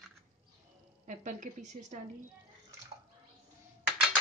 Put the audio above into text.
Apple के pieces डालिए।